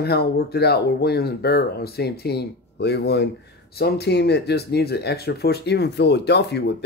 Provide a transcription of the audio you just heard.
Somehow worked it out where Williams and Barrett on the same team. Cleveland, some team that just needs an extra push. Even Philadelphia with